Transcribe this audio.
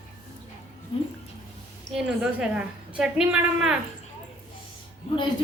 ಏನು ದೋಸೆಗ ಚಟ್ನಿ ಮಾಡಮ್ಮ.